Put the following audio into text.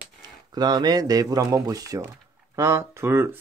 그 다음에 내부를 한번 보시죠. 하나, 둘,